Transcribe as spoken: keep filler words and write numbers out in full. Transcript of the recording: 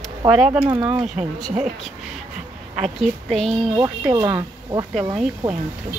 Orégano não, gente. Aqui tem hortelã, hortelã e coentro.